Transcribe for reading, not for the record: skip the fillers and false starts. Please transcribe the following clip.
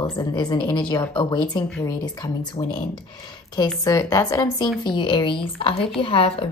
And there's an energy of a waiting period is coming to an end. Okay, so that's what I'm seeing for you, Aries. I hope you have a